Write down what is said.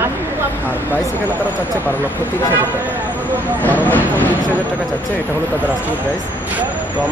আর price এখানে তারা চাচ্ছে 12,30,000 টাকা, 12,30,000 টাকা চাচ্ছে। এটা হলো তাদের আস্কিং প্রাইস। তো।